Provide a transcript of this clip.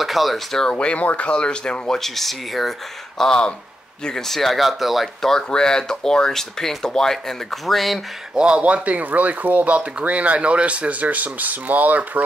The colors, there are way more colors than what you see here. You can see I got the like dark red, the orange, the pink, the white, and the green. Well, one thing really cool about the green I noticed is there's some smaller Pro.